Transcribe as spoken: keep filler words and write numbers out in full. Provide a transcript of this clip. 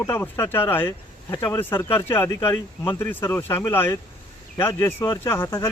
मोठा भ्रष्टाचार आहे. ह्याच्यामध्ये सरकारचे अधिकारी, मंत्री सर्व सामील आहेत. ह्या जयस्वालच्या हाताखाली.